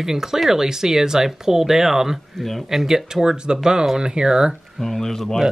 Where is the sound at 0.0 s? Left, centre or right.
Centre.